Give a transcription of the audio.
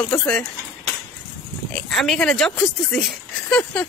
বলতেছে আমি এখানে জব খুঁজতেছি।